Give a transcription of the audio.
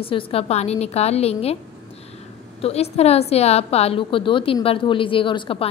से उसका पानी निकाल लेंगे। तो इस तरह से आप आलू को 2-3 बार धो लीजिएगा और उसका पानी।